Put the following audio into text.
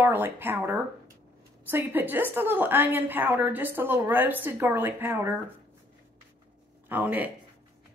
Garlic powder. So you put just a little onion powder, just a little roasted garlic powder on it.